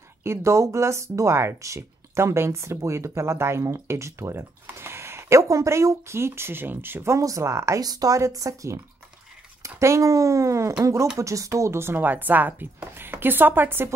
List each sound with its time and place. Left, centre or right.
0.2 s speech: right
7.2 s speech: right